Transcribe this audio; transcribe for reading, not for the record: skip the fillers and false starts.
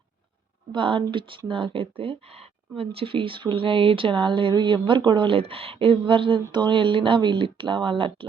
బాగా అనిపించింది నాకైతే. మంచి పీస్ఫుల్గా ఏ జనాలు లేరు, ఎవ్వరు గొడవ లేదు. ఎవరితో వెళ్ళినా వీళ్ళు ఇట్లా వాళ్ళు అట్లా.